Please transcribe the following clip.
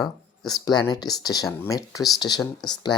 Esplanade station, metro station.